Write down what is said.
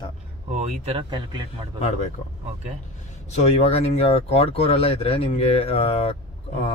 ಓ, ಈ ತರ ಕ್ಯಾಲ್ಕುಲೇಟ್ ಮಾಡಬೇಕು. ಮಾಡಬೇಕು. ಓಕೆ. ಸೊ ಇವಾಗ ನಿಮ್ಗೆ ಕ್ವಾಡ್ ಕೋರ್ ಎಲ್ಲ ಇದ್ರೆ ನಿಮಗೆ.